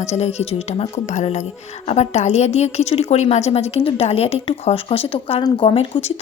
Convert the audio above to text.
চালের খিচুড়িটা আমার খুব ভালো লাগে। আবার ডালিয়া দিয়ে খিচুড়ি করি মাঝে মাঝে, কিন্তু ডালিয়াটা একটু খসখসে তো, কারণ গমের কুচি।